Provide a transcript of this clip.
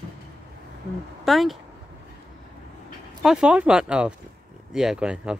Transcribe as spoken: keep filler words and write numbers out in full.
Bang. High five, mate. Oh, yeah, go on in.